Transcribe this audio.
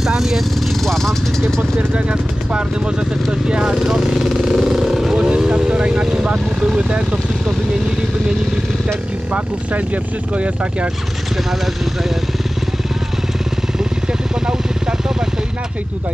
Tam jest igła, mam wszystkie potwierdzenia z Husqvarny, może też ktoś jechać, robić. Łożyska wczoraj na kiwaku były ten, to wszystko wymienili filterki w baku, wszędzie, wszystko jest tak, jak się należy, że jest. Musicie tylko nauczyć startować, to inaczej tutaj.